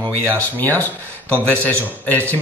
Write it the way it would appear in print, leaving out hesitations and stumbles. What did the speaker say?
Movidas mías. Entonces eso, es